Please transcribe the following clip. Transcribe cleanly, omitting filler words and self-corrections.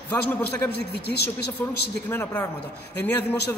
Βάζουμε μπροστά κάποιες διεκδικήσεις οι οποίες αφορούν συγκεκριμένα πράγματα. Ενιαία δημόσια.